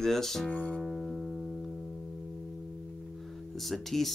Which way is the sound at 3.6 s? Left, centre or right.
Centre.